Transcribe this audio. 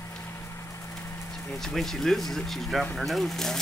And when she loses it, she's dropping her nose down.